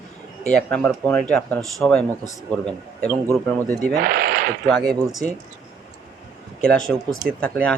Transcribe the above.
এই 1 নম্বর প্রণালীটা আপনারা সবাই মুখস্থ করবেন এবং গ্রুপের মধ্যে দিবেন। একটু আগে বলছি, ক্লাসে উপস্থিত থাকলে।